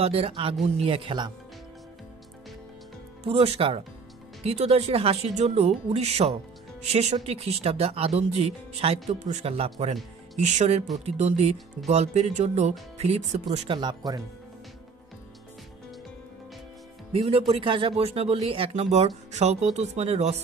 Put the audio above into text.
আগুন নিয়ে খেলা। পুরস্কার। ক্রীতদাসের হাসির জন্য 1966 খ্রিস্টাব্দে আদমজী সাহিত্য পুরস্কার লাভ করেন। ঈশ্বরের প্রতিদ্বন্দ্বী গল্পের জন্য ফিলিপস পুরস্কার লাভ করেন। বিভিন্ন পরীক্ষা আসা প্রশ্নাবলী। 1 নম্বর, শওকত উসমানের।